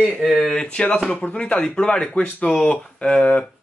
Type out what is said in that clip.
E ci ha dato l'opportunità di provare questo.